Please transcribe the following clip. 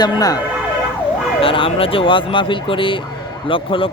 না। আর আমরা যে ওয়াজ মাহফিল করি, লক্ষ লক্ষ।